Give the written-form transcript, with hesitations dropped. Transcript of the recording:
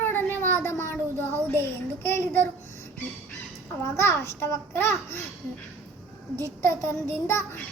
ವಾದ ಮಾಡುವುದು ಹೌದೇ ಎಂದು ಕೇಳಿದರು. ಆವಾಗ ಅಷ್ಟಾವಕ್ರ ದಿಟ್ಟತನದಿಂದ.